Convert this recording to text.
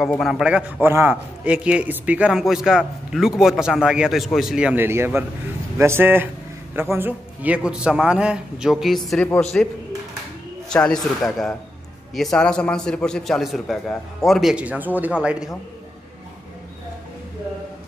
वो बनाना पड़ेगा। और हाँ, एक ये स्पीकर हमको इसका लुक बहुत पसंद आ गया तो इसको इसलिए हम ले लिए। वैसे रखो अंशु, ये कुछ सामान है जो कि सिर्फ और सिर्फ 40 रुपये का है। ये सारा सामान सिर्फ और सिर्फ 40 रुपये का है। और भी एक चीज़ अंशु, वो दिखाओ, लाइट दिखाओ।